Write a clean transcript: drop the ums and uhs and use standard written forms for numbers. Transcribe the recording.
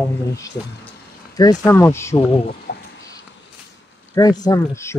Kaj samo šutaš? Kaj samo šutaš?